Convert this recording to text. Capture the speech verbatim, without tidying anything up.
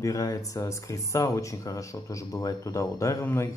Убирается с крестца очень хорошо, тоже бывает туда удары у многих.